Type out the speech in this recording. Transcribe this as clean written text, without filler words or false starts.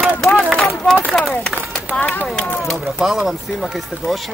Gospon Posavec. Tako je. Dobro, hvala vam svima koji ste došli.